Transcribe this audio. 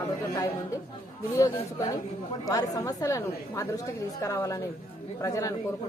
రోజుల టైం ఉంది, వినియోగించుకొని వారి సమస్యలను మా దృష్టికి తీసుకురావాలని ప్రజలను కోరుకుంటున్నాను.